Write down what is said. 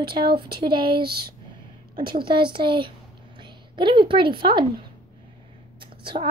Hotel for 2 days until Thursday. Gonna be pretty fun. So.